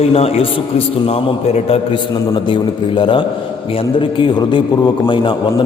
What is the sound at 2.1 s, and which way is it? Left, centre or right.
A man's voice, left.